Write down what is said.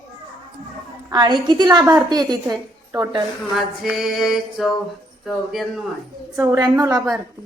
आणि किती लाभार्थी आहेत इथे टोटल? माझे 94 आहे. 94 लाभार्थी.